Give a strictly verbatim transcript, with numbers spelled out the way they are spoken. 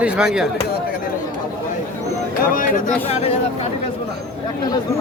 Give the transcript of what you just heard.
ভাঙ্গিয়া আটচল্লিশ।